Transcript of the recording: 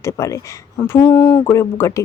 পারে, ভুঁ করে বুগাটি।